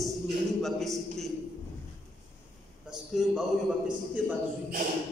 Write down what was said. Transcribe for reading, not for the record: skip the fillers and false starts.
Mingi bapesi te, parce que baoyo bapesi te bazwi te.